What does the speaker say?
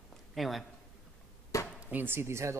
Anyway, you can see these headlights.